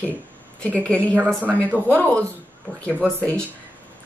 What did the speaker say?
Fica aquele relacionamento horroroso, porque vocês